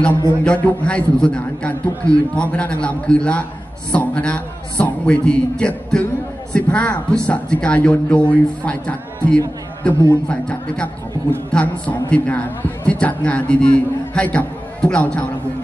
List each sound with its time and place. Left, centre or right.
0.4 s a man's voice: centre